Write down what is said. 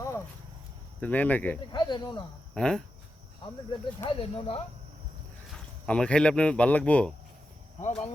তো নেয় না কে? হ্যাঁ, আমার খাইলে আপনার ভালো লাগবো? হ্যাঁ।